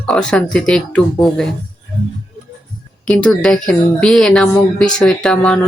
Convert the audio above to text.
অশান্তিতে একটু ভোগে। কিন্তু দেখেন, বিয়ে নামক বিষয়টা মানুষ।